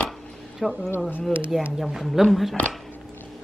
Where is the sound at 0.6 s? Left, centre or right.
Centre.